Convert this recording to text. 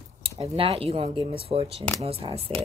If not, you're going to get misfortune, Most High said.